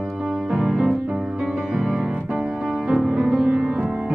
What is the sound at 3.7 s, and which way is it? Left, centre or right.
Music, right.